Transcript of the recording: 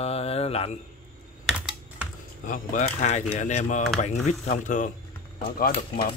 lạnh. Đó, BH2 thì anh em vặn vít thông thường. Nó có được.